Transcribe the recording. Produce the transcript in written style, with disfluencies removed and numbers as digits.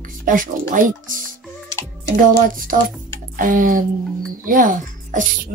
special lights and all that stuff. And yeah, that's